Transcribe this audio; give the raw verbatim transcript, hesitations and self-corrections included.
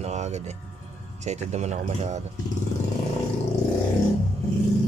Na kagad eh. Excited naman ako masyado.